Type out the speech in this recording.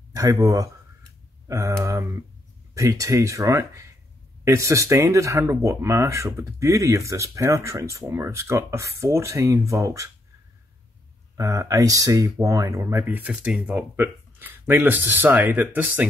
Heyboer PTs, right? It's a standard 100 watt Marshall, but the beauty of this power transformer, it's got a 14 volt AC wind, or maybe a 15 volt, but needless to say that this thing